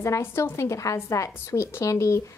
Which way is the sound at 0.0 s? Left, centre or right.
Left.